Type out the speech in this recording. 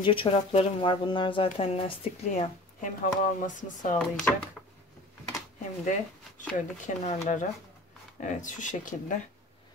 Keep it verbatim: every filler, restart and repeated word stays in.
İnce çoraplarım var. Bunlar zaten lastikli ya. Hem hava almasını sağlayacak hem de şöyle kenarlara. Evet, şu şekilde.